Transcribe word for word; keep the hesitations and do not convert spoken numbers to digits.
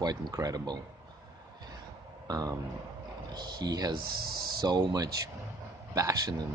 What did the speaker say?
Quite incredible. Um, he has so much passion and